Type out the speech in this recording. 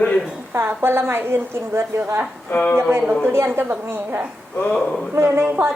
ค่ะผลไม้อื่นกินเบิดอยู่ค่ะยกเว้นบักทุเรียนกับบักหมี่ค่ะ เออ มื้อหนึงพอ